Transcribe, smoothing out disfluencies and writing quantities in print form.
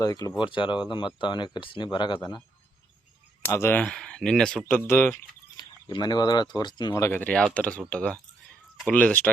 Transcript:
ಅದಕ್ಕೆ ಬೋರ್ ಚಾಲು ಆಗೋದು. ಮತ್ತು ಅವನೇ ಕರ್ಸಿನಿ, ಬರಕತ್ತಾನ. ಅದು ನಿನ್ನೆ ಸುಟ್ಟದ್ದು ಈ ಮನೆಗೆ ಹೋದಾಗ ತೋರಿಸ್ತೀನಿ, ನೋಡಕತ್ರಿ ಯಾವ ಥರ ಸುಟ್ಟದ. ಫುಲ್ ಇದು.